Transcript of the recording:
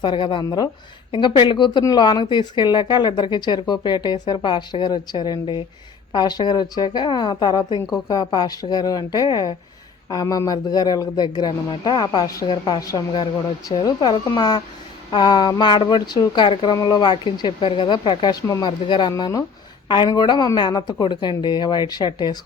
కదా అందరూ. ఇంకా పెళ్లి కూతురుని లోనకి తీసుకెళ్ళాక వాళ్ళిద్దరికి చెరుకు పీట వేసారు. పాస్టర్ గారు వచ్చారండి. పాస్టర్ గారు వచ్చాక తర్వాత ఇంకొక పాస్టర్ గారు అంటే మా మరిది గారు వాళ్ళకి దగ్గర అనమాట. ఆ పాస్టర్ గారు పాస్టర్ అమ్మ గారు కూడా వచ్చారు. తర్వాత మా ఆడపడుచు కార్యక్రమంలో వాక్యం చెప్పారు కదా ప్రకాష్ మా మరిది గారు అన్నాను. ఆయన కూడా మా మేనత్త కొడుకండి, వైట్ షర్ట్ వేసుకుని.